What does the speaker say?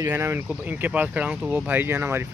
जो है ना इनके पास खड़ा हूँ तो वो भाई जो है ना हमारी।